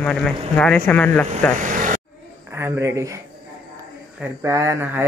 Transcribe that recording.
मन में गाने से मन लगता है। I am ready. घर पे आया, नहाया।